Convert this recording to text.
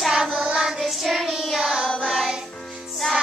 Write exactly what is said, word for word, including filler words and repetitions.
Travel on this journey of life.